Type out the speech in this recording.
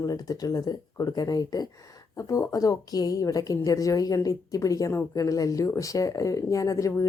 എടുത്തിട്ടുള്ളത് കൊടുക്കാനായിട്ട്. അപ്പോൾ അത് ഓക്കെയായി. ഇവിടെ കിൻഡർ ജോയ് കണ്ട് എത്തി പിടിക്കാൻ നോക്കുകയാണ് ലല്ലു. പക്ഷേ ഞാനതിൽ.